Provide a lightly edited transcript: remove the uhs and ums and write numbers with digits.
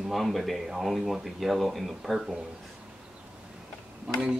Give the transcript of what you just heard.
Mamba Day. I only want the yellow and the purple ones. My nigga,